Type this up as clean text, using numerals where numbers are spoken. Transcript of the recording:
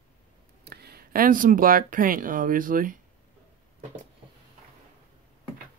And some black paint, obviously.